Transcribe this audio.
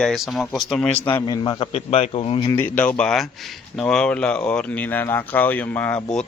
Guys, sa mga customers namin, mga kapitbahay, kung hindi daw ba nawawala or ninanakaw yung mga bote.